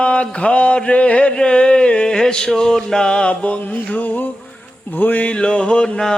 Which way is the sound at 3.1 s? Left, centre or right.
Left.